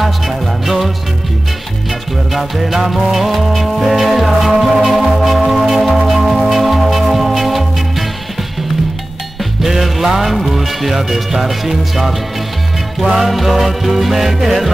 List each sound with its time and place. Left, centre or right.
0.0 s music: centre
2.3 s music: centre
9.4 s music: centre
10.5 s speech: centre
13.2 s music: centre